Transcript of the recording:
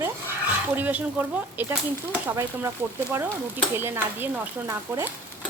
পরিবেশন করব। এটা কিন্তু সবাই তোমরা করতে পারো, রুটি ফেলে না দিয়ে, নষ্ট না করে।